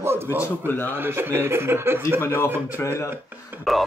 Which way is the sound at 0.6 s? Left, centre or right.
Left.